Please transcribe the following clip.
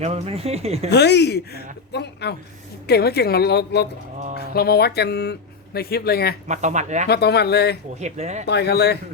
แล้วมันไม่ เฮ้ย ต้องเอาเก่งไม่เก่งเรามาวัดกันในคลิปเลยไง หมัดต่อหมัดเลยนะ มาต่อหมัดเลย โหเห็บเลยนะ ต่อยกันเลย